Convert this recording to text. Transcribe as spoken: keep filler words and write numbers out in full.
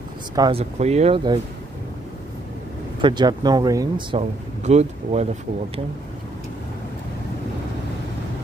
Skies are clear, they project no rain, so good weather for walking.